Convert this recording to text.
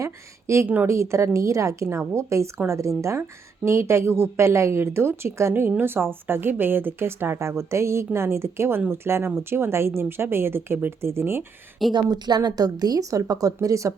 ಈಗ ನೋಡಿ, ಈ ಥರ ನೀರು ಹಾಕಿ ನಾವು ಬೇಯಿಸ್ಕೊಳೋದ್ರಿಂದ ನೀಟಾಗಿ ಉಪ್ಪೆಲ್ಲ ಹಿಡಿದು ಚಿಕನ್ನು ಇನ್ನೂ ಸಾಫ್ಟಾಗಿ ಬೇಯೋದಕ್ಕೆ ಸ್ಟಾರ್ಟ್ ಆಗುತ್ತೆ. ಈಗ ನಾನು ಇದಕ್ಕೆ ಒಂದು ಮುಚ್ಚಳನ ಮುಚ್ಚಿ ಒಂದು 5 ನಿಮಿಷ ಬೇಯೋದಕ್ಕೆ ಬಿಡ್ತಿದ್ದೀನಿ. ಈಗ ಮುಚ್ಚಳನ ತೆಗ್ದು ಸ್ವಲ್ಪ ಕೊತ್ತಂಬರಿ ಸೊಪ್ಪು.